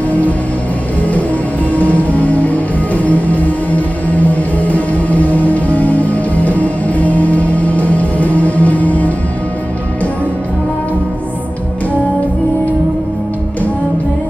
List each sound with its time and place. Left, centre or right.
1.7 s music: left